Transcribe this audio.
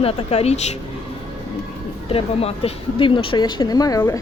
Така річ. Треба мати. Дивно, що я ще не маю, але.